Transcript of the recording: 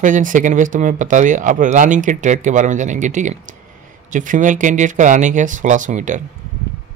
Present second batch तो मैं बता दिया। आप रनिंग के ट्रैक के बारे में जानेंगे, ठीक है। जो फीमेल कैंडिडेट का रनिंग है 1600 मीटर।